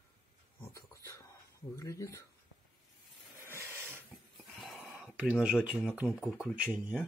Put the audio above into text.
Вот так вот выглядит. При нажатии на кнопку включения.